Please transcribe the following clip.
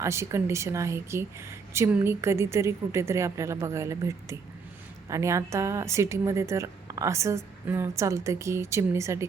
अशी कंडिशन आहे की चिमणी कधीतरी कुठेतरी आपल्याला बघायला भेटते. आणि आता सिटीमध्ये तर असं चालतं की चिमणीसाठी.